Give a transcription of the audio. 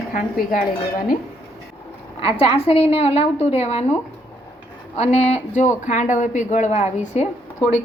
ખાંડ પીગાળી લેવાની. આ ચાસણીને હલાવતું રહેવાનું અને જો ખાંડ હવે પીગળવા આવી છે થોડીક.